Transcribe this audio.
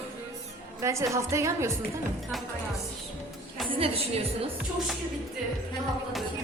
Bence haftaya gelmiyorsunuz, değil mi? Hayır. Siz ne düşünüyorsunuz? Çok şükür bitti. Rahatladık.